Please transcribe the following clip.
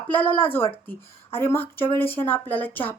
आपल्याला लाज वाटती, अरे मागच्या वेळेस ह्यानं आपल्याला चहा.